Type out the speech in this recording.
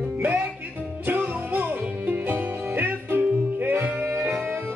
Make it to the wood if you can.